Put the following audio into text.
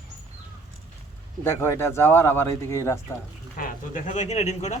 দেখো এটা যাওয়ার, আবার এইদিকে এই রাস্তা। হ্যাঁ, তো দেখা যায় কিনা ডিম কটা?